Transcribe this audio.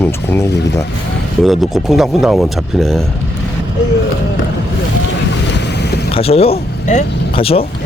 좋겠네. 여기다 놓고 퐁당퐁당 하면 잡히네. 가셔요? 예? 가셔?